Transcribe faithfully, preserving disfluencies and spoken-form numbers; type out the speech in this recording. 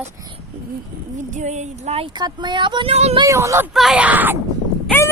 Videoya like atmayı, abone olmayı unutmayın.